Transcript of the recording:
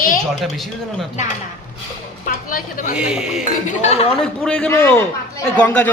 জলটা বেশি হয়ে গেল না তো? না না, পাতলাই খেতে ভালো লাগে। জল অনেক পড়ে গেল। এই গঙ্গা জল।